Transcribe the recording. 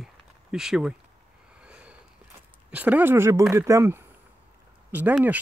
Пищевой. И сразу же будет там здание.